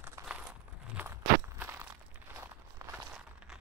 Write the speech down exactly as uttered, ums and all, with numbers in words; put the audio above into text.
(no speech)